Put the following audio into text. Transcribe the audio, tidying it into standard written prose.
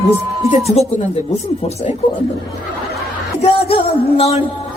이제 두 곡 끝났는데 무슨 벌써 앵콜 한다고. 가던 널.